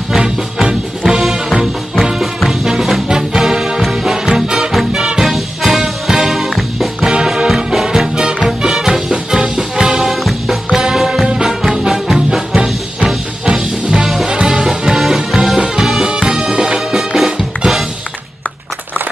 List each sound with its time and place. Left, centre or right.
0.2 s music: centre
1.0 s music: centre
4.7 s swing music: centre
5.3 s music: centre
7.0 s music: centre